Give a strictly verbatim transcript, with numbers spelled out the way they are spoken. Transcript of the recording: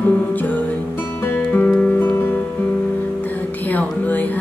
Khung trời ta theo lời.